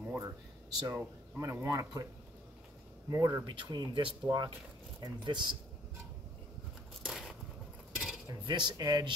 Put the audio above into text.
Mortar. So I'm going to want to put mortar between this block and this edge.